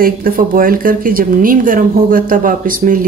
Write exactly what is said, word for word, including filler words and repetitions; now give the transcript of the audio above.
एक दफ़ा बॉयल करके जब नीम गर्म होगा तब आप इसमें।